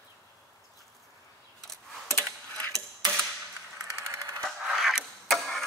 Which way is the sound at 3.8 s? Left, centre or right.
Right.